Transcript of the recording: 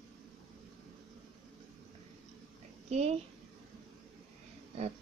Aquí.